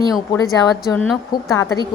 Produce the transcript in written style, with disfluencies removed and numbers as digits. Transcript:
নিয়ে উপরে যাওয়ার জন্য খুব তাড়াতাড়ি।